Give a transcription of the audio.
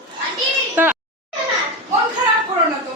মন খারাপ করো না।